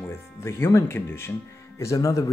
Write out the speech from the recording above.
With the human condition is another.